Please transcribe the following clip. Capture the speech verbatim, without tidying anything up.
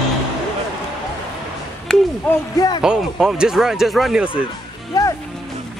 Oh, yeah. Home, home. Just run, just run, Nielsen. Yes.